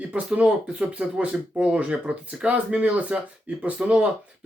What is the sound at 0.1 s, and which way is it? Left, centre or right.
Speech, right.